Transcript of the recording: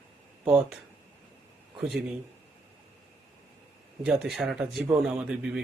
পথ খুঁজে নিই, যাতে সারাটা জীবন আমাদের বিবেক।